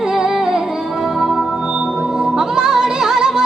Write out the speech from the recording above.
அம்மாடி.